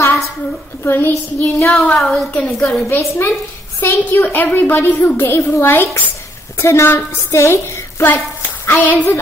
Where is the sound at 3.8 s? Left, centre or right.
Left.